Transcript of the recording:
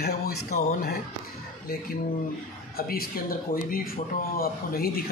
है वो इसका ऑन है, लेकिन अभी इसके अंदर कोई भी फ़ोटो आपको नहीं दिख।